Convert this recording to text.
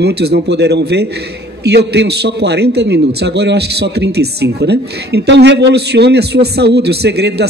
Muitos não poderão ver, e eu tenho só 40 minutos, agora eu acho que só 35, né? Então revolucione a sua saúde, o segredo da